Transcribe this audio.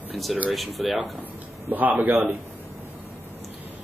Consideration for the outcome. Mahatma Gandhi.